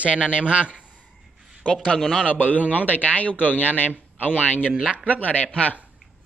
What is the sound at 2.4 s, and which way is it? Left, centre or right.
A man's voice, left.